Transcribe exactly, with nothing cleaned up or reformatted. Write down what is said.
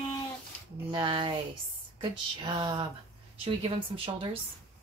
Nice. Good job. Should we give him some shoulders?